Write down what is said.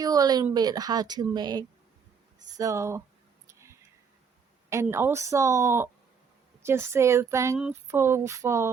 You a little bit how to make. So, and also just say thankful for.